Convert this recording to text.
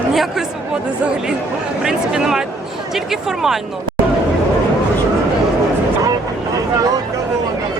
Ніякої свободи взагалі. В принципі, немає. Тільки формально.